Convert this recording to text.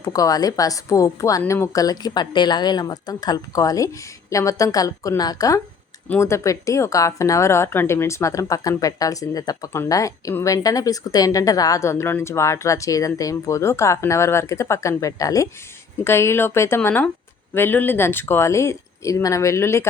కలుపుకోవాలి. పసుపు, ఉప్పు అన్ని ముక్కలకి పట్టేలాగా ఇలా మొత్తం కలుపుకోవాలి. ఇలా మొత్తం కలుపుకున్నాక మూత పెట్టి ఒక half an hour or 20 minutes మాత్రం పక్కన పెట్టాల్సిందే తప్పకుండా. వెంటనే పిసుకుతే ఏంటంటే రాదు, అందులో నుంచి వాటర్ చేదంతా ఏం పోదు. ఒక half an hour వరకు అయితే పక్కన పెట్టాలి. ఇంకా ఈ లోపు అయితే మనం వెల్లుల్లి దంచుకోవాలి. ఇది మన వెల్లుల్లి.